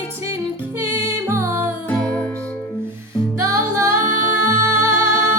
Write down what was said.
İçin kim ağlar? Dağlar.